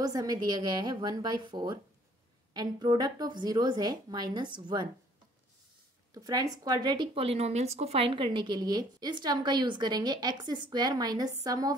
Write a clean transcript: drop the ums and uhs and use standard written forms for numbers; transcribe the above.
हमें दिया गया है 1/4 and product of zeros है -1। तो friends, quadratic polynomials को फाइंड करने के लिए इस टर्म का यूज करेंगे, x square minus sum of